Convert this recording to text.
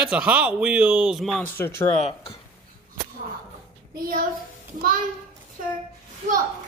That's a Hot Wheels monster truck. Hot Wheels monster truck.